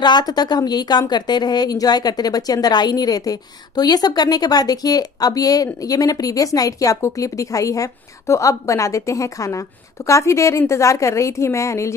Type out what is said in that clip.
रात तक हम यही काम करते रहे, इंजॉय करते रहे, बच्चे अंदर आ ही नहीं रहे थे। तो ये सब करने के बाद देखिए अब ये मैंने प्रीवियस नाइट की आपको क्लिप दिखाई है। तो अब बना देते हैं खाना। तो काफ़ी देर इंतज़ार कर रही थी मैं अनिल जी।